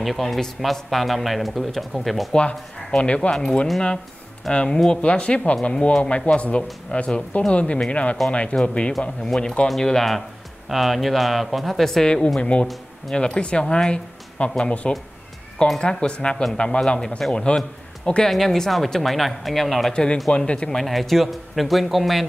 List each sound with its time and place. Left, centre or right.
0.0 s speech: centre
2.9 s speech: left
4.5 s speech: centre
5.0 s speech: left; by 12.1 s centre
12.4 s a man's voice: left; by 19.9 s centre
19.9 s speech: centre
20.7 s speech: centre